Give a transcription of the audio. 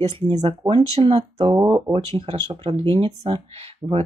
Если не закончена, то очень хорошо продвинется в